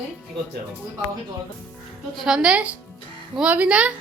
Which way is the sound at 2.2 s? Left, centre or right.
Centre.